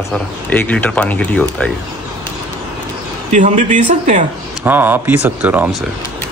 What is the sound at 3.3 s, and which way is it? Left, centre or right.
Speech, right.